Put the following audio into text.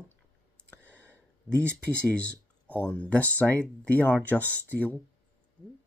These pieces on this side, they are just steel.